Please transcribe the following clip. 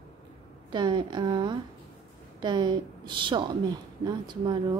တိုင်အားတိုင်လျှော့မယ်နော်။ ကျမတို့။